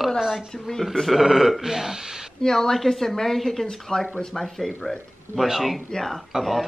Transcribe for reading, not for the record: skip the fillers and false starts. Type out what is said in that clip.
What I like to read. So, yeah. You know, like I said, Mary Higgins Clark was my favorite. Was she? Yeah. Of all